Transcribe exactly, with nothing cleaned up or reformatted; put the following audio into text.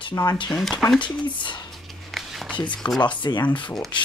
To nineteen twenties. She's glossy, unfortunately.